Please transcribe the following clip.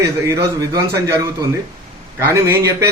ఈరోజు విధ్వంసం జరుగుతుంది. కానీ మేము చెప్పేది.